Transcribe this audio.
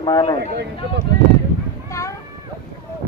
Mane.